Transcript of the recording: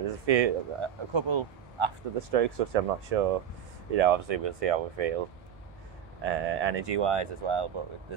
There's a couple after the strokes, which I'm not sure. You know, obviously we'll see how we feel energy-wise as well, but.